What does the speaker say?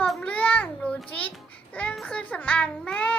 มเรื่องหนูจิ๊ดเล่นเครื่องสำอางแม่